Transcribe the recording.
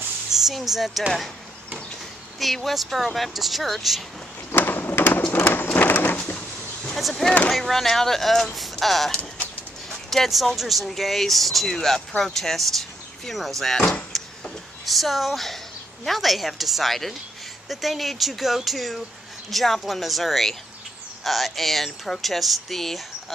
Seems that the Westboro Baptist Church has apparently run out of dead soldiers and gays to protest funerals at. So now they have decided that they need to go to Joplin, Missouri, and protest the